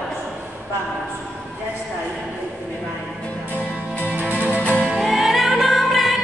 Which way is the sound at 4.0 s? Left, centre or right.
Right.